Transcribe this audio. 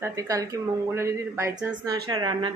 তাতে কালকে মঙ্গলা যদি বাই চান্স না আসে আর রান্না।